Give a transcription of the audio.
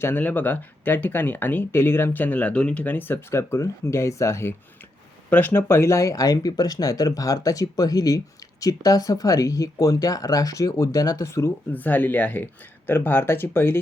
Channel आहे बघा, त्या ठिकाणी आणि टेलिग्राम चॅनलला दोन्ही ठिकाणी सबस्क्राईब करून घ्यायचं आहे. प्रश्न पहिला आहे, IMP प्रश्न आहे. तर भारताची पहिली चित्ता सफारी ही कोणत्या राष्ट्रीय उद्यानात सुरू झालेली आहे? तर भारताची पहिली